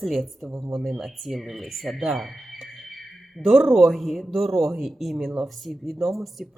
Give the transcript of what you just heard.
Наслідством вони націлилися, да. Дороги, дороги, именно всі відомості.